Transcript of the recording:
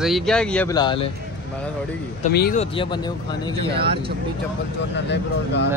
ये क्या किया बिलाल? मैंने थोड़ी की। तमीज़ होती है बंदे को खाने की यार। छपड़ी चप्पल चोर नल्ले बेरोजगार।